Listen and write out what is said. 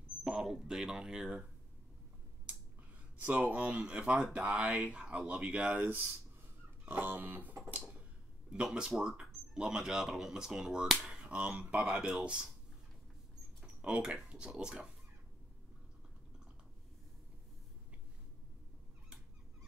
Bottle date on here. So, if I die, I love you guys. Don't miss work. Love my job, but I won't miss going to work. Bye-bye, bills. Okay, so let's go.